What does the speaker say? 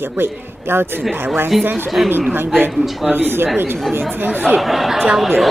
会，邀请台湾32名团员与协会成员参训交流。